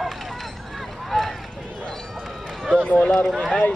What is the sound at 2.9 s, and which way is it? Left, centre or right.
Run, centre.